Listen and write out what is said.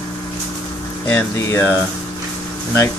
And the night